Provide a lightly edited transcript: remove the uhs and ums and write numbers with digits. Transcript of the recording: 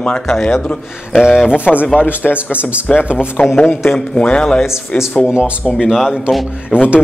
Marca Edro. Vou fazer vários testes com essa bicicleta, vou ficar um bom tempo com ela, esse foi o nosso combinado, então eu vou ter